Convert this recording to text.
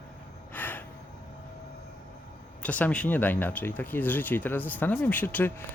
Czasami się nie da inaczej. Takie jest życie. I teraz zastanawiam się, czy